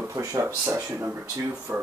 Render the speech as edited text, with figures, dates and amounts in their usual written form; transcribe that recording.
Push-up session number 2 for